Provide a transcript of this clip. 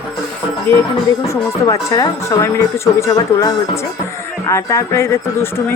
দিয়ে এখানে দেখুন সমস্ত বাচ্চারা সবাই মিলে একটু ছবি ছাপা তোলা হচ্ছে। আর তারপরে এদের তো দুষ্টুমি।